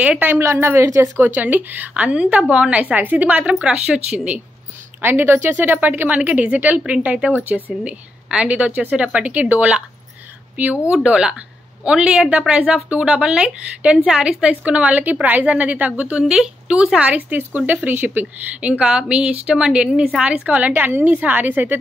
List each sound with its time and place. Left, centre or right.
0.4 s a woman's voice: right
1.2 s speech: right
3.6 s speech: centre
5.0 s a woman's voice: right; by 9.8 s centre
10.9 s speech: centre; by 21.7 s right